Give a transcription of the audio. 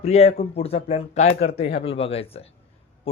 प्रिया एकूण पुढचा प्लॅन काय करते हे आपल्याला बघायचं आहे.